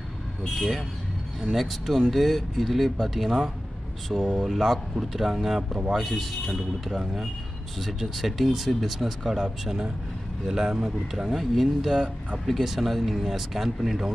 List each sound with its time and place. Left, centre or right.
0.4 s speech: centre
1.4 s speech: centre
4.2 s speech: right
4.5 s speech: centre